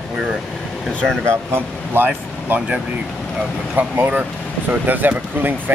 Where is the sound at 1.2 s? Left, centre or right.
Right.